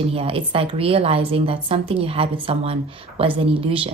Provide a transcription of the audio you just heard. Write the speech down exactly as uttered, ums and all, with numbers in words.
Here. It's like realizing that something you had with someone was an illusion.